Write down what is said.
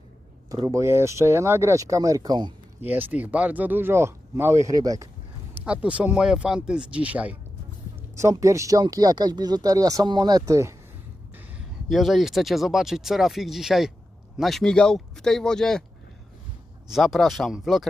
Próbuję jeszcze je nagrać kamerką. Jest ich bardzo dużo, małych rybek. A tu są moje fanty z dzisiaj. Są pierścionki, jakaś biżuteria, są monety. Jeżeli chcecie zobaczyć, co Rafik dzisiaj naśmigał w tej wodzie, zapraszam. Vlog.